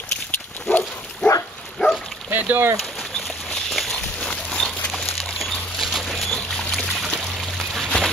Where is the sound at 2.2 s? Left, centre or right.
Right.